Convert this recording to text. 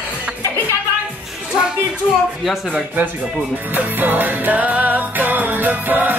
Det er ikke engang. Så er din tur. Jeg sætter en klassiker på nu. Love, don't look for.